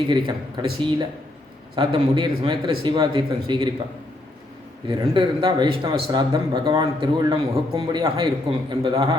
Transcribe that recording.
ஸ்வீகரிக்கணும். கடைசியில் சாத்தம் முடிகிற சமயத்தில் சீவா தீர்த்தம் ஸ்வீகரிப்பார். இது ரெண்டு இருந்தால் வைஷ்ணவ சிராத்தம் பகவான் திருவுள்ளம் உகக்கும்படியாக இருக்கும் என்பதாக.